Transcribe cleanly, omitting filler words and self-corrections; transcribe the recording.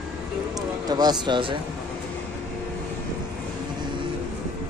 একটা বাসটা আছে।